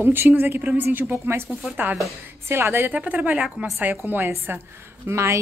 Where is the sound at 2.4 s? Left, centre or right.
Right.